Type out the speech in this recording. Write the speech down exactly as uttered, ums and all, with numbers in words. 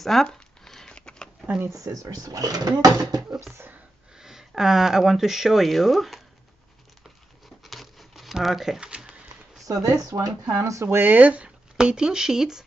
Up. I need scissors. One minute. Oops. Uh, I want to show you. Okay. So this one comes with eighteen sheets.